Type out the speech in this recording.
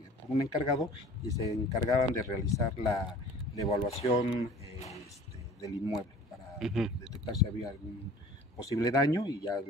un encargado y se encargaban de realizar la evaluación del inmueble para detectar si había algún posible daño y ya.